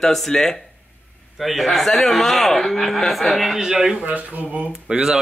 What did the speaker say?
Tasse-lait. Salut Omar! Salut, jaloux, je suis trop beau. Donc ça va.